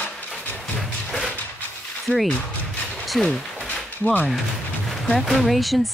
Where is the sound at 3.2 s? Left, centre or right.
Centre.